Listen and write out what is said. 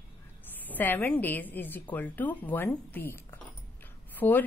7 days is equal to 1 week. 4